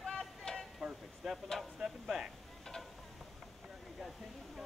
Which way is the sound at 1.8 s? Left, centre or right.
Centre.